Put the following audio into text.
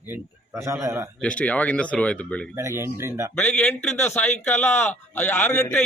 8 ಪ್ರಸಾದ ಎಲ್ಲ. ಎಷ್ಟು, ಯಾವಾಗಿಂದ ಶುರುವಾಯಿತು ಬೆಳಿಗ್ಗೆ? ಬೆಳಗ್ಗೆ 8ರಿಂದ. ಬೆಳಿಗ್ಗೆ 8ರಿಂದ ಸಾಯಂಕಾಲ 6 ಗಂಟೆ.